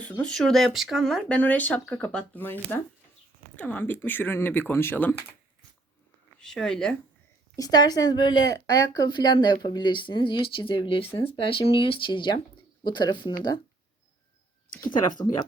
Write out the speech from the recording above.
Şurada yapışkan var. Ben oraya şapka kapattım o yüzden. Tamam, bitmiş ürününü bir konuşalım. Şöyle. İsterseniz böyle ayakkabı falan da yapabilirsiniz. Yüz çizebilirsiniz. Ben şimdi yüz çizeceğim. Bu tarafını da. İki taraflı mı yap?